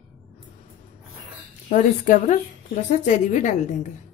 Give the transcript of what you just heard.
और इसके ऊपर थोड़ा सा चेरी भी डाल देंगे।